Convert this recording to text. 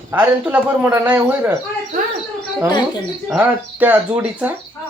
अरे तुला बरमोडा नाही होय र? हा, त्या जोडीचा.